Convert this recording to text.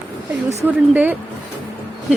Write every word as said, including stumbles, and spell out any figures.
അല്ലൂസൂറുണ്ട്.